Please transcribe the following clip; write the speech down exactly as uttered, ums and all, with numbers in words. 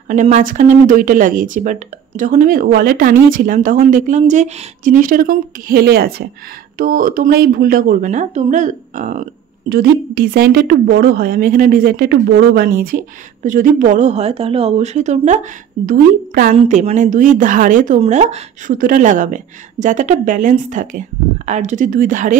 মানে মাঝখানে আমি দইটা লাগিয়েছি, বাট যখন আমি ওয়ালে টানিয়েছিলাম তখন দেখলাম যে জিনিসটা এরকম হেলে আছে। তো তোমরা এই ভুলটা করবে না। তোমরা যদি ডিজাইনটা একটু বড় হয়, আমি এখানে ডিজাইনটা একটু বড় বানিয়েছি, তো যদি বড় হয় তাহলে অবশ্যই তোমরা দুই প্রান্তে মানে দুই ধারে তোমরা সুতোটা লাগাবে, যাতে একটা ব্যালেন্স থাকে। আর যদি দুই ধারে